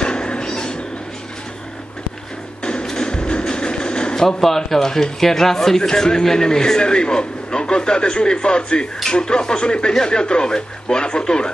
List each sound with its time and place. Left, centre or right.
0.0 s cat: left
2.6 s speech: left